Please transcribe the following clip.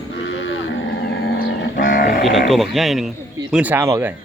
เบิ่งที่ละตัวบักใหญ่หนึ่ง13,000บ่เอ้ย